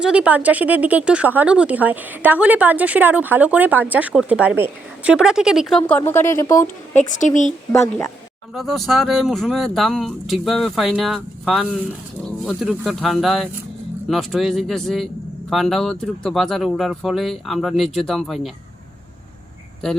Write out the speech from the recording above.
যদি পান চাষিদের দিকে একটু সহানুভূতি হয়, তাহলে পান চাষিরা আরও ভালো করে পান চাষ করতে পারবে। ত্রিপুরা থেকে বিক্রম কর্মকারের রিপোর্ট, এক্সটিভি বাংলা। আমরা তো স্যার এই মৌসুমে দাম ঠিকভাবে পাই না। ফান অতিরিক্ত ঠান্ডায় নষ্ট হয়ে যেতেছে। ফান্ডাও অতিরিক্ত বাজারে ওঠার ফলে আমরা ন্যায্য দাম পাই না। তাইলে।